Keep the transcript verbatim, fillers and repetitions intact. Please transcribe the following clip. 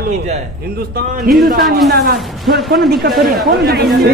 हिंदुस्तान हिंदुस्तान जिंदाबाद। कोनो दिक्कत थोड़ी है, कोनो दिक्कत नहीं।